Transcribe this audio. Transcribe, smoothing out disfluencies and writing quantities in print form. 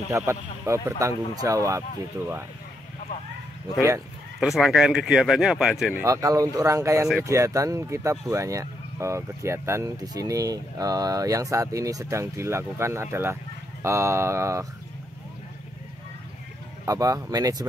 Dapat bertanggung jawab gitu, Pak. Kemudian terus rangkaian kegiatannya apa aja nih? Kalau untuk rangkaian kegiatan kita banyak kegiatan di sini. Yang saat ini sedang dilakukan adalah manajemen.